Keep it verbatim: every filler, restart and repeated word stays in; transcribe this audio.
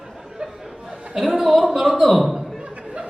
അനുവേട്ടൻ ഓർമ്മ മറന്നോ?